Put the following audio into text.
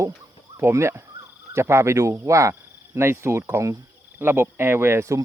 ผมเนี่ย จะพาไปดูว่าในสูตรของระบบ Airware ซุ้ม